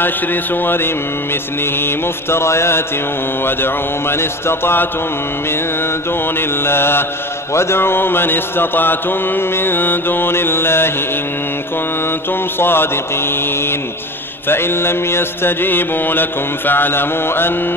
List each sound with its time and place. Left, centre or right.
0.0 s mantra: left
3.4 s mantra: left
6.3 s mantra: left
12.3 s mantra: left